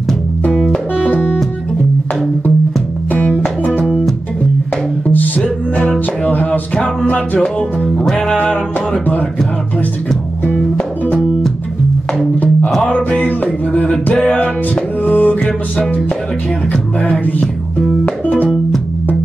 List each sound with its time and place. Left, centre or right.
5.4 s music: left
8.0 s music: centre
8.4 s music: centre
12.8 s music: left
14.1 s music: left
15.0 s music: left
17.0 s music: left